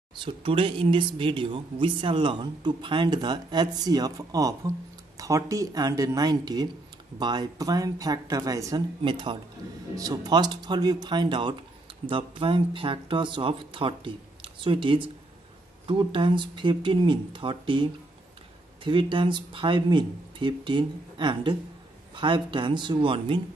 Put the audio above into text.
So today in this video we shall learn to find the HCF of 30 and 90 by prime factorization method. So first of all we find out the prime factors of 30. So it is 2 times 15 mean 30, 3 times 5 mean 15 and 5 times 1 mean.